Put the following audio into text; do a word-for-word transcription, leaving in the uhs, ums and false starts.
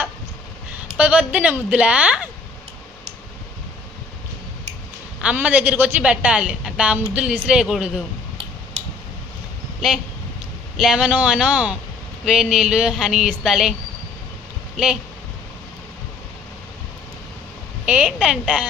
పొద్దున్న ముద్దులా? అమ్మ దగ్గరికి వచ్చి పెట్టాలి, అట్లా ఆ ముద్దులు విసిరేయకూడదు. లే, లెమను అనో వేడి నీళ్ళు హనీ ఇస్తాలే. లే, ఏంటంట?